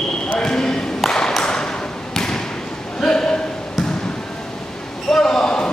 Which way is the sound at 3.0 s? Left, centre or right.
Centre.